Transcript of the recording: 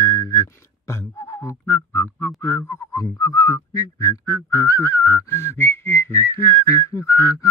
パン。